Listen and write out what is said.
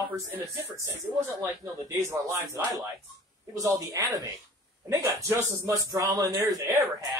Operas in a different sense. It wasn't like, you know, the Days of Our Lives that I liked. It was all the anime. And they got just as much drama in there as they ever had.